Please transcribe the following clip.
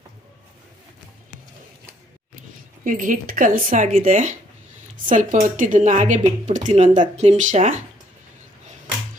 ಈಗ ಹಿಟ್ಟು ಕಲಸಾಗಿದೆ. ಸ್ವಲ್ಪ ಹೊತ್ತು ಇದನ್ನು ಹಾಗೆ ಬಿಟ್ಬಿಡ್ತೀನಿ ಒಂದು 10 ನಿಮಿಷ.